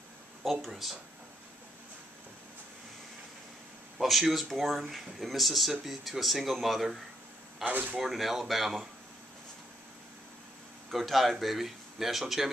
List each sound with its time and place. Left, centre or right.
0.4 s speech: centre
4.0 s speech: centre
7.6 s speech: right
8.0 s speech: centre
10.9 s speech: centre